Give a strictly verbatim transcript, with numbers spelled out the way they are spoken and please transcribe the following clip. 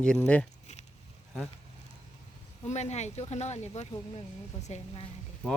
เย็นเด้ บ่แม่นให้จุขนอนนี่บ่ถุงหนึ่งมื้อบ่แสนมาเด้